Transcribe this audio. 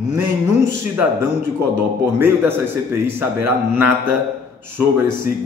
Nenhum cidadão de Codó, por meio dessas CPIs, saberá nada sobre esse